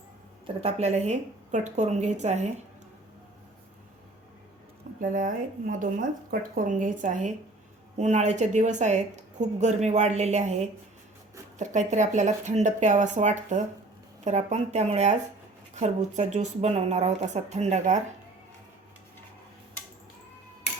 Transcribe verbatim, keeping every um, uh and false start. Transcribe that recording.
तर आता आपल्याला हे कट करून घ्यायचं आहे. आपल्याला मधोमध कट करून घ्यायचं आहे. उन्हाळ्याचे दिवस आहेत, खूप गरमी वाढलेली आहे, तर काहीतरी आपल्याला थंड प्यावं असं वाटतं, तर आपण त्यामुळे आज खरबूजचा ज्यूस बनवणार आहोत असा थंडगार.